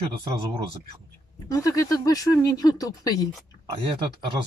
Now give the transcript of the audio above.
Это сразу в рот запихнуть. Ну так этот большой мне неудобно есть. А я этот раз.